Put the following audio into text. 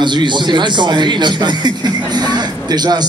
On s'est mal compris, là, je pense. Déjà.